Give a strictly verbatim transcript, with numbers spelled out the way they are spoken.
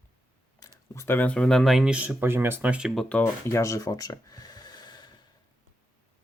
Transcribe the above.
Ustawiam sobie na najniższy poziom jasności, bo to jarzy w oczy.